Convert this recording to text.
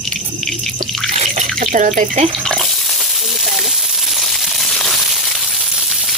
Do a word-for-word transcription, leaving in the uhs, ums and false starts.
ఆ తర్వాత అయితే ఉల్లిపాయలు.